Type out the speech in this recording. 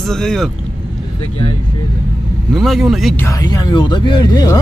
Qizig'i yo'q. Bizda GAI ushlaydi. Nimaga uni GAI ham yo'qda bu yerda, ha?